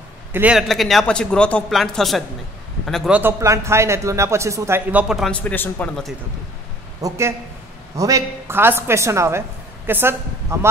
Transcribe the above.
Clear? એટલે કે ત્યાં પછી growth of plant થશે જ નહીં અને growth of plant થાય ને એટલે ત્યાં પછી શું થાય? ઇવાપો ટ્રાન્સપિરેશન પણ નથી થતું. ઓકે, હવે એક ખાસ ક્વેશ્ચન આવે કે સર, અમા